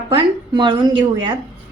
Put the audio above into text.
आपण मळून घेऊयात.